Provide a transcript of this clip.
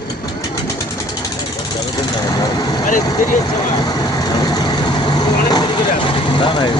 আরে দেরি হচ্ছে আমার, অনেক দেরি করে আসছে। না না।